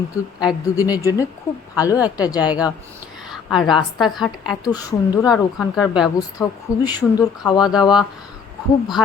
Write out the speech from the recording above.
কিন্তু এক দুদিনের জন্য খুব ভালো একটা জায়গা। আর রাস্তাঘাট এত সুন্দর, আর ওখানকার ব্যবস্থাও খুবই সুন্দর, খাওয়া দাওয়া খুব ভালো।